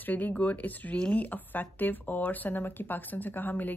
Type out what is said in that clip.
Really good, it's really effective. और सना मक्की पाकिस्तान से कहाँ मिलेगी?